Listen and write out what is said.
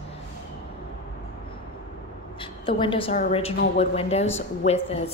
The windows are original wood windows with a